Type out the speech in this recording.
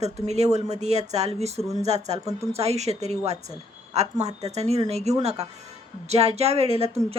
तुम्ही लेवलमध्ये याचाल, विसरून जाचाल, पण तुमचं आयुष्य तरी वाचल. आत्महत्याचा निर्णय घेऊ नका. ज्या ज्या वेळेला तुमच्या.